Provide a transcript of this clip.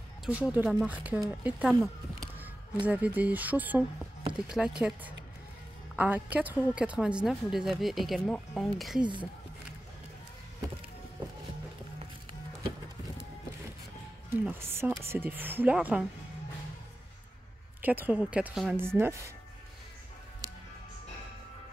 Toujours de la marque Etam. Vous avez des chaussons, des claquettes à 4,99 €. Vous les avez également en grise. Alors ça, c'est des foulards. 4,99 €.